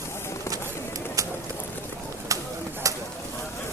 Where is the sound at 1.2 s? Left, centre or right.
Right.